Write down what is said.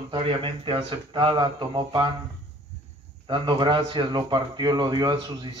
Voluntariamente aceptada, tomó pan, dando gracias, lo partió, lo dio a sus discípulos.